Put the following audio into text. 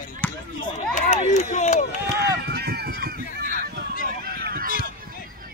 Dai, Rico!